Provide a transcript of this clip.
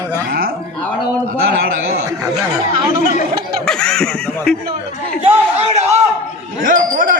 அவனை ஒண்ணு அதான் நாடகம். யோ, வாங்கடா. ஏ போடா.